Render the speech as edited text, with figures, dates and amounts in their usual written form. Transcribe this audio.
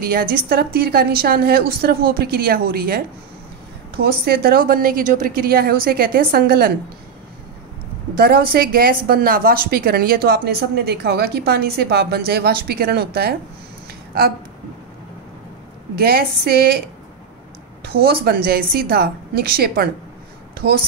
जिस तरफ तीर का निशान है उस तरफ वो प्रक्रिया हो रही है। ठोस से द्रव बनने की जो प्रक्रिया है उसे कहते हैं संगलन। द्रव से गैस बनना वाष्पीकरण, ये तो आपने सबने देखा होगा कि पानी से भाप बन जाए वाष्पीकरण होता है। अब गैस से ठोस बन जाए सीधा निक्षेपण, ठोस।